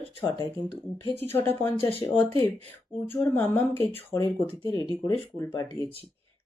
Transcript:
6টায়, কিন্তু উঠেছি 6টা 50-এ। অতএব উর্জু আর মাম্মামকে ঝড়ের গতিতে রেডি করে স্কুল পাঠিয়েছি।